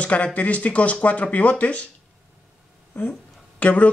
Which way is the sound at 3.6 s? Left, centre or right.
Left.